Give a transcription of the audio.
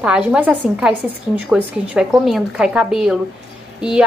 Mas assim, cai cisquinho de coisas que a gente vai comendo, cai cabelo. E